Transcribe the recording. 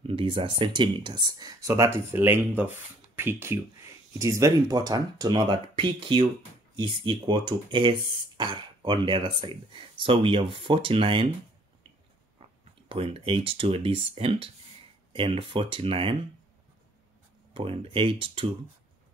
These are centimeters. So that is the length of PQ. It is very important to know that PQ is equal to SR on the other side. So we have 49.82 at this end and 49.82.